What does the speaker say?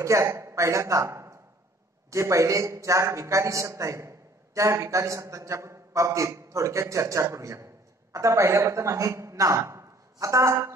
थोडक्यात पहिल्यांदा जे पहिले चार विकारी शब्द आहेत त्या विकारी शब्दांच्या बाबतीत थोडक्यात चर्चा करूया. आता पहिल्या प्रथम आहे नाव. आता.